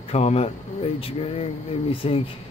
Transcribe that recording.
Comment, rage grinning, made me think.